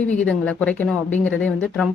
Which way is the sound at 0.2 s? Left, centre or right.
Centre.